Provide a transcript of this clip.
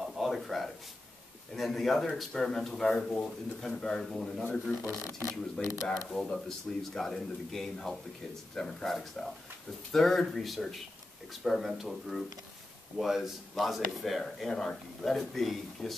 Autocratic. And then the other experimental variable, independent variable in another group was the teacher was laid back, rolled up his sleeves, got into the game, helped the kids, democratic style. The third research experimental group was laissez-faire, anarchy, let it be, just.